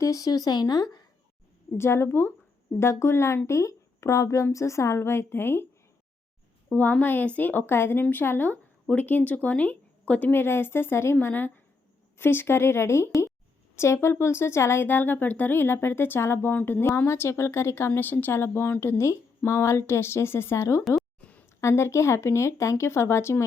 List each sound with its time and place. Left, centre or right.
0.0 s speech: left
1.8 s a woman's voice: left
6.7 s a woman's voice: left
21.2 s a sound: centre
21.6 s a woman's voice: left